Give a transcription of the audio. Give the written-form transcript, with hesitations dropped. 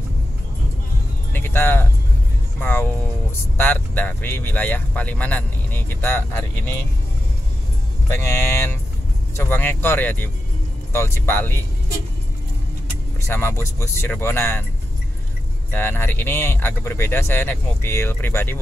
Ini kita mau start dari wilayah Palimanan. Ini kita hari ini pengen coba ngekor ya di Tol Cipali bersama bus-bus Cirebonan. Dan hari ini agak berbeda, saya naik mobil pribadi.